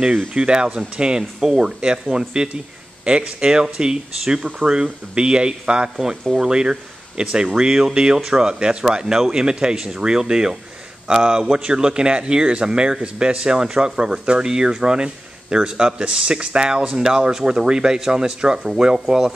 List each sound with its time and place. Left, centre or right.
0.3 s speech: right
4.6 s speech: right
5.1 s speech: right